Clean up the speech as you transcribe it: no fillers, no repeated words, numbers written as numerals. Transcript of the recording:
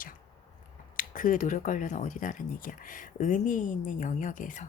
그 노력과 훈련은 어디다라는 얘기야. 의미 있는 영역에서.